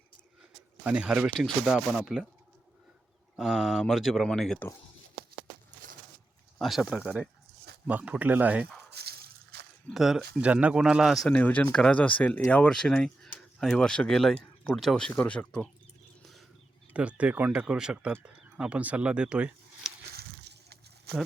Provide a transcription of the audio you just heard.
आणि हार्वेस्टिंगसुद्धा आपण आपल्या मर्जीप्रमाणे घेतो. अशा प्रकारे बाग फुटलेला आहे. तर ज्यांना कोणाला असं नियोजन करायचं असेल, यावर्षी नाही, हे वर्ष गेलं आहे, पुढच्या वर्षी करू शकतो, तर ते कॉन्टॅक्ट करू शकतात. आपण सल्ला देतो आहे. तर.